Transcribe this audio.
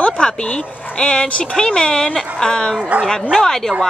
A puppy, and she came in, we have no idea why.